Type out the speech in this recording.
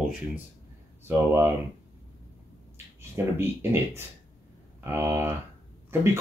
Motions. So she's gonna be in it. It's gonna be